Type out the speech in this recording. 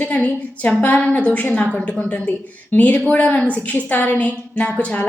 అందుకని చంపానన్న దోషం నాకు అంటుకుంటుంది. మీరు కూడా నన్ను శిక్షిస్తారని నాకు చాలా.